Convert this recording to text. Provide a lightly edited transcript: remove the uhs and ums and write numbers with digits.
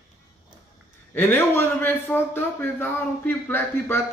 And it would have been fucked up if all them people, black people out